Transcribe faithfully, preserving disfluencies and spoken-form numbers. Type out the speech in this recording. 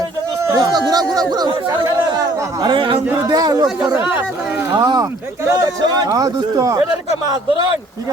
দোস্ত, ঘুরাও ঘুরাও ঘুরাও। আরে আমি দে লোক করে। হ্যাঁ হ্যাঁ দোস্ত। এটার মাছ ধরুন।